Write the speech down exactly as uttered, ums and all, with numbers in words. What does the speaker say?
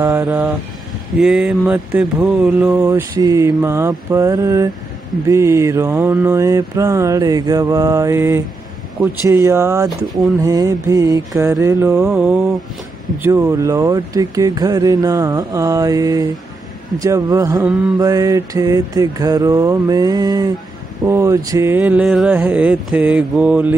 ये मत भूलो सीमा पर वीरों ने प्राण गवाए। कुछ याद उन्हें भी कर लो जो लौट के घर ना आए। जब हम बैठे थे घरों में वो झेल रहे थे गोली।